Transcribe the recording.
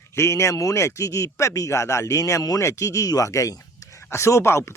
လေနဲ့မိုးနဲ့ကြီးကြီးပက်ပြီးကသာလေနဲ့မိုးနဲ့ကြီးကြီးရွာခဲ့ရင်အဆိုးပေါက်။